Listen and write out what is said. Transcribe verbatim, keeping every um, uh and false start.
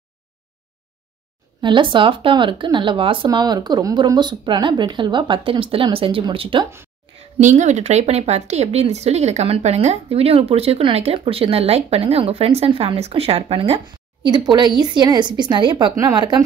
நல்லா சாஃப்டாகவும் இருக்குது, நல்லா வாசமாகவும் இருக்குது. ரொம்ப ரொம்ப சூப்பரான பிரெட் ஹல்வா பத்து நிமிஷத்தில் நம்ம செஞ்சு முடிச்சிட்டோம். நீங்கள் வீட்டை ட்ரை பண்ணி பார்த்துட்டு எப்படி இருந்துச்சு சொல்லி இதில் கமெண்ட் பண்ணுங்கள். இந்த வீடியோ உங்களுக்கு பிடிச்சிருக்குன்னு நினைக்கிறேன். பிடிச்சிருந்தா லைக் பண்ணுங்கள், உங்கள் ஃப்ரெண்ட்ஸ் அண்ட் ஃபேமிலிஸ்க்கும் ஷேர் பண்ணுங்கள். இது போல் ஈஸியான ரெசிபிஸ் நிறைய பார்க்கணும்னா மறக்காம.